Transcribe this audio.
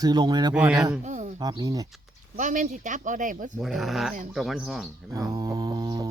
ซื้อลงเลยนะพ่อนะ แม่น เออ รอบนี้เนี่ย ว่าแม่นสิจับเอาได้บ่ บ่ละ แม่น ต้องมันห้องให้มัน อ๋อ ห้อง